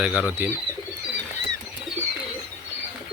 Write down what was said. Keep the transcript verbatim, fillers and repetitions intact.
এগারো দিন।